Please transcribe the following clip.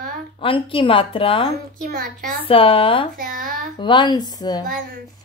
अंक की मात्रा, स, वंश।